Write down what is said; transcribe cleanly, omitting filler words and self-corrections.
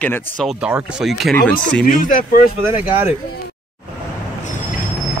And it's so dark, so you can't even see me. I was confused at first, but then I got it.